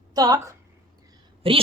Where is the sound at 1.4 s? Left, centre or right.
Right.